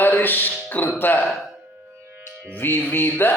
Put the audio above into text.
Parishkrita Vivida.